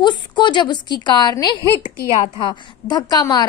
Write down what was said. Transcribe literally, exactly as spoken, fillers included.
उसको जब उसकी कार ने हिट किया था, धक्का मारा।